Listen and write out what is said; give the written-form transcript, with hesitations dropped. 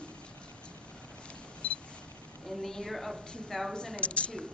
In the year of 2002.